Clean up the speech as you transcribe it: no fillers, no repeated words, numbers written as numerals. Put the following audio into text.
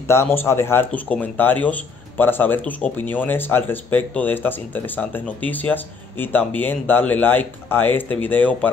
Invitamos a dejar tus comentarios para saber tus opiniones al respecto de estas interesantes noticias y también darle like a este video para